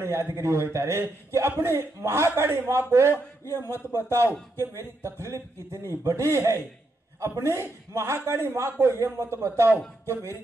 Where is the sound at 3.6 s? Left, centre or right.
Left.